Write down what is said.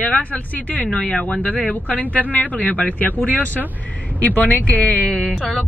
Llegas al sitio y no hay agua. Entonces he buscado en internet porque me parecía curioso y pone que solo lo